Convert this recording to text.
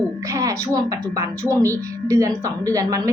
แค่ช่วงปัจจุบันช่วงนี้เดือน2เดือนมันไม่